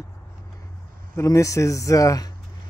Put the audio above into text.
Little Miss is